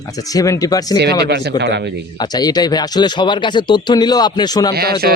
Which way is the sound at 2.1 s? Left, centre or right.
Centre.